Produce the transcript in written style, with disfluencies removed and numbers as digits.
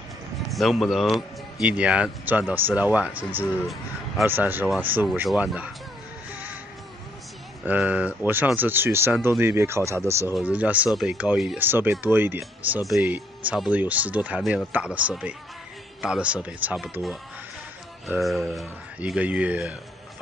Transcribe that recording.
能不能一年赚到十来万，甚至二三十万、四五十万的？我上次去山东那边考察的时候，人家设备高一点，设备多一点，设备差不多有10多台那样的大的设备，大的设备差不多，一个月。